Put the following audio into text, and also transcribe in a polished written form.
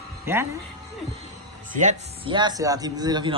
เสียเสื้อถิ่มซื่อครับพี่น้อง